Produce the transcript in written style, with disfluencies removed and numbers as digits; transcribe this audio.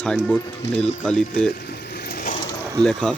Signboard নীল কালিতে লেখা।